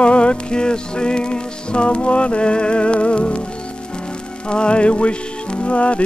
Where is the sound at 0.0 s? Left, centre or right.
Left.